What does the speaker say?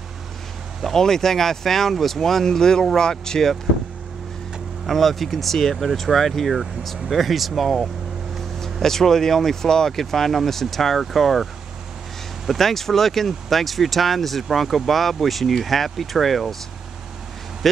The only thing I found was one little rock chip. I don't know if you can see it, but it's right here. It's very small. That's really the only flaw I could find on this entire car. But thanks for looking. Thanks for your time. This is Bronco Bob wishing you happy trails.